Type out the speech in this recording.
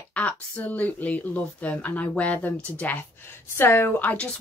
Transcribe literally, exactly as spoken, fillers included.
Absolutely love them and I wear them to death. So I just